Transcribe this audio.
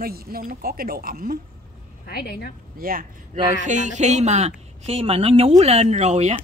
Nó có cái độ ẩm á. Phải để nó. Yeah. Rồi khi mà nó nhú lên rồi á.